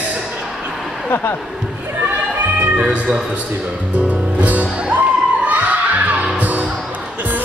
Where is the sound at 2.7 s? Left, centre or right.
Right.